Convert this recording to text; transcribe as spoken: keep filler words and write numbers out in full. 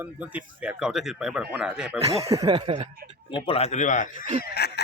วันที่แปดเก้าจะสิไปบ่หัวหน้าจะให้ไปบ่ งบบ่หลายสิว่า